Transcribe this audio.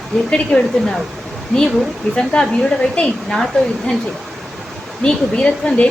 ఎక్కడికి వెళుతున్నావు? నీవు నిజంగా వీరుడవైతే నాతో యుద్ధం చెయ్యి. నీకు వీరత్వం.